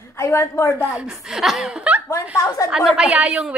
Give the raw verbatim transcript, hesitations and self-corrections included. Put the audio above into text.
I want more bags. one thousand more Ano kaya yung